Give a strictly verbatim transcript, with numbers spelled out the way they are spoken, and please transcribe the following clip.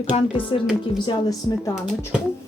Запіканки сирників взяли сметаночку.